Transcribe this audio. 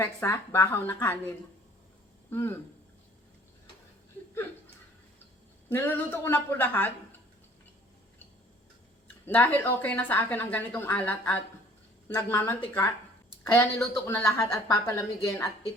Sa bahaw na kanin. Niluluto ko na po lahat. Dahil okay na sa akin ang ganitong alat at nagmamantika. Kaya niluto ko na lahat at papalamigin at.